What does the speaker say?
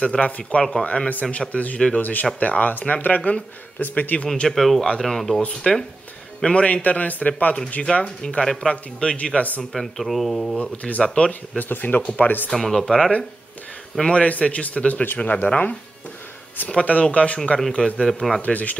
Grafic Qualcomm MSM 7227A Snapdragon, respectiv un GPU Adreno 200. Memoria internă este de 4 GB, din care practic 2 GB sunt pentru utilizatori, restul fiind ocupat de sistemul de operare. Memoria este de 512 MB de RAM. Se poate adăuga și un card microSD de până la 32.